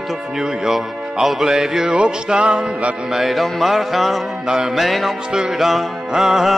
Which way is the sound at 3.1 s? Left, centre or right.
Centre.